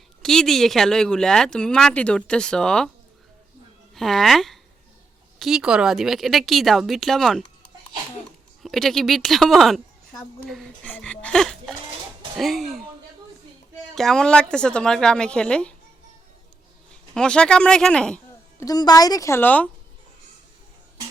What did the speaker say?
কি দিয়ে খেলো এগুলা? তুমি মাটি ধরতেছ? হ্যাঁ, কি করো আদিবা? এটা কি দাও? বিট লবণ? এটা কি বিট লবণ? কেমন লাগতেছে তোমার গ্রামে খেলে? মশা কামড়া এখানে? তুমি বাইরে খেলো।